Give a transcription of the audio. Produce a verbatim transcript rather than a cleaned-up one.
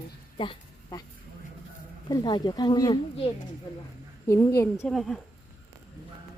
จ้ะไป เพื่อนรออยู่ข้างหน้า เย็นเพิ่นว่า หินเย็นใช่ไหมคะ?